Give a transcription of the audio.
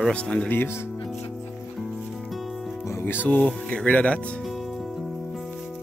Rust on the leaves, but we soon get rid of that.